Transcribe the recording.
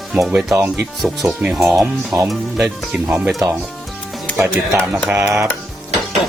หมกใบตองกินสุกๆนี่หอมหอมได้กลิ่นหอมใบตอง ไปติดตามนะครับ